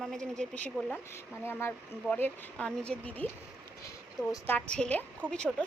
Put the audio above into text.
আমি যে নিজের পিসি বললাম, মানে আমার বরের নিজের দিদি, তো তার ছেলে খুবই ছোট।